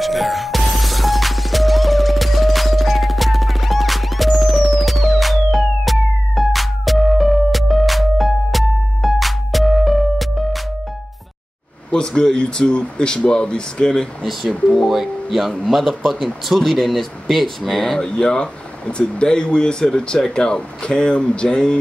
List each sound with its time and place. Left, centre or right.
0.0 s music: centre
11.9 s speech: centre
14.8 s speech: centre